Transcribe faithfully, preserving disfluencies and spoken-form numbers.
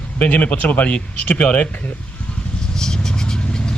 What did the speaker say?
Będziemy potrzebowali szczypiorek.